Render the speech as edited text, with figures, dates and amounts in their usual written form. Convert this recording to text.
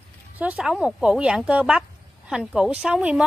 Số 6 một củ dạng cơ bắp, hoành củ 61.